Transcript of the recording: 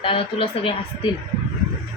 दादा, तुला सगळे हसतील.